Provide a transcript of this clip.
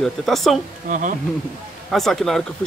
Tentação. Aham. Aí só que na hora que eu fui